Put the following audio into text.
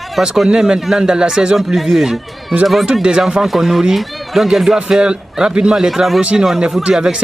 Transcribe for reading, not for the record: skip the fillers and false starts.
Parce qu'on est maintenant dans la saison pluvieuse. Nous avons tous des enfants qu'on nourrit, donc elle doit faire rapidement les travaux, sinon on est foutu avec.